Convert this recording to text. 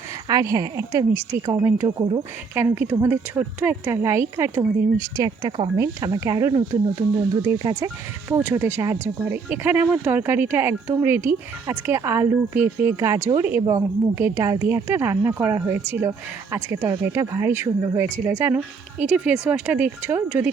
আর হ্যাঁ, একটা মিষ্টি কমেন্টও করো, কেন কি তোমাদের ছোট্ট একটা লাইক আর তোমাদের মিষ্টি একটা কমেন্ট আমাকে আরও নতুন নতুন বন্ধুদের কাছে পৌঁছতে সাহায্য করে। এখানে আমার তরকারিটা একদম রেডি। আজকে আলু, পেঁপে, গাজর এবং মুগের ডাল দিয়ে একটা রান্না করা হয়েছিল। আজকে তরকারিটা ভারী সুন্দর হয়েছিল জানো। এই যে ফেস ওয়াশটা দেখছো, যদি